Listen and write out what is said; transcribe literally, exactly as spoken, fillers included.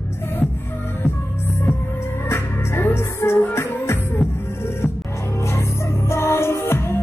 I'm so